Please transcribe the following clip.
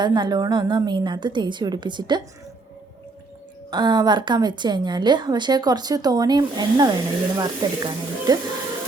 അത് നല്ലോണം ഒന്ന് മീനിനകത്ത് തേച്ച് പിടിപ്പിച്ചിട്ട് വറുക്കാൻ വെച്ച് കഴിഞ്ഞാൽ, പക്ഷേ കുറച്ച് തോനെയും എണ്ണ വേണം ഇതിന് വറുത്തെടുക്കാനായിട്ട്.